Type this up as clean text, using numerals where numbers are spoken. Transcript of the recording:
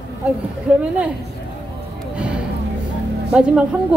아이고, 그러면은 마지막 한 곡.